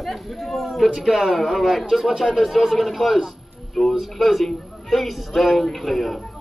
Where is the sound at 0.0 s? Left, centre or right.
Centre.